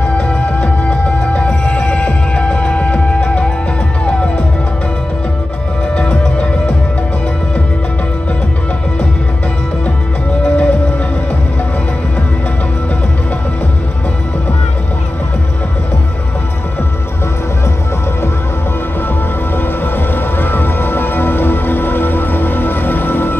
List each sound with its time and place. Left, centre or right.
0.6 s music: left
5.9 s music: left
10.4 s music: left
19.5 s music: left